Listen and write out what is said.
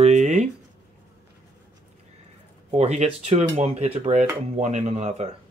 3. Or he gets 2 in one pita bread and 1 in another.